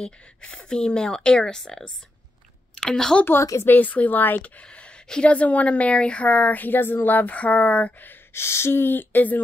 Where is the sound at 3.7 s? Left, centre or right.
Left.